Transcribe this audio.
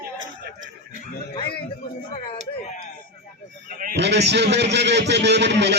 आणि शेजारच्या गावचा नाही म्हणून मला.